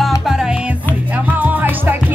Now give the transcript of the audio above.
Paraense. É uma honra estar aqui.